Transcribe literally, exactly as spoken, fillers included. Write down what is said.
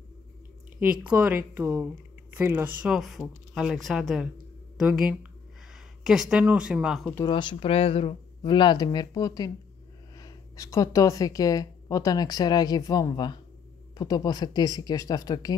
Η κόρη του φιλοσόφου Αλεξάνδερ Ντούγκιν και στενού συμμάχου του Ρώσου Προέδρου Βλάντιμιρ Πούτιν σκοτώθηκε όταν εξερράγη βόμβα που τοποθετήθηκε στο αυτοκίνητο.